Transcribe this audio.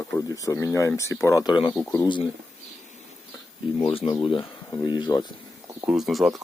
Вроде все, міняємо сепаратори на кукурузні і можна буде виїжджати. Кукурузну жатку.